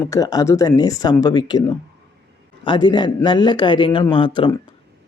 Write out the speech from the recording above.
നമുക്ക് അതുതന്നെ സംഭവിക്കുന്നു. അതിനാൽ നല്ല കാര്യങ്ങൾ മാത്രം.